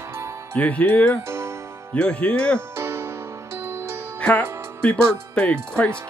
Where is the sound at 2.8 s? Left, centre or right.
Right.